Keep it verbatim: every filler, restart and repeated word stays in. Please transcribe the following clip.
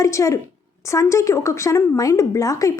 అరిచారు. సంజయ్కి ఒక క్షణం mind block అయిపోయింది.